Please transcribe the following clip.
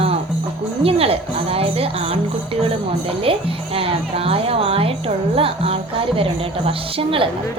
കുഞ്ഞുങ്ങൾ, അതായത് ആൺകുട്ടികൾ മുതൽ പ്രായമായിട്ടുള്ള ആൾക്കാർ വരെ ഉണ്ട് കേട്ടോ. വർഷങ്ങൾ, 10